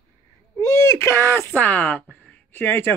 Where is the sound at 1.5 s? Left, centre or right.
Centre.